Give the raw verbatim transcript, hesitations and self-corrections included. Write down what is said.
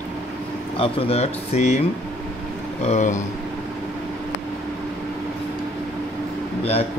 After that same uh, black.